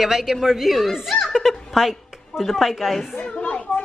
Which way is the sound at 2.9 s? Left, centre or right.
Centre.